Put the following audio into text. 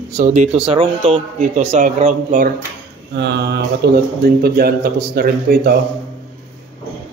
So dito sa room 2, dito sa ground floor, katulad din po dyan, tapos na rin po ito.